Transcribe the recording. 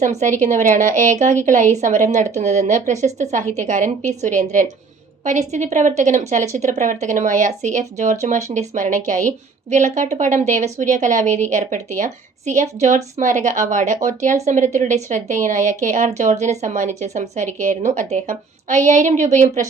സംസാരിക്കുന്നവരാണ് ഏകാകികളായി സമരം നടത്തുന്നതെന്ന് പ്രശസ്ത സാഹിത്യകാരൻ പി സുരേന്ദ്രൻ. പരിസ്ഥിതി പ്രവർത്തകനും ചലച്ചിത്ര പ്രവർത്തകനുമായ CF George മാഷിന്റെ സ്മരണയ്ക്കായി വിളക്കാട്ടുപാടം ദേവസൂര്യ കലാവേദി ഏർപ്പെടുത്തിയ CF George സ്മാരക അവാർഡ് ഒറ്റയാൾ സമരത്തിലൂടെ ശ്രദ്ധേയനായ KR ജോർജിന് സമ്മാനിച്ച് സംസാരിക്കുകയായിരുന്നു അദ്ദേഹം. 5000 രൂപയും.